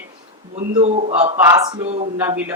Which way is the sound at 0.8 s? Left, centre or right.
Centre.